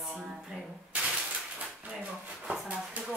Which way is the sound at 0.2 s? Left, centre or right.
Centre.